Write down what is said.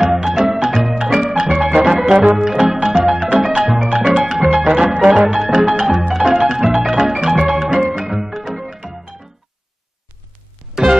(no speech)